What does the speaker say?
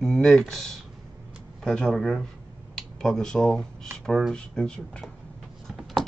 Knicks, patch autograph. Pau Gasol, Spurs, insert.